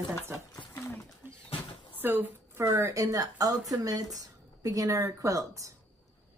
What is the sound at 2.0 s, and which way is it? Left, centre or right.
Speech, right.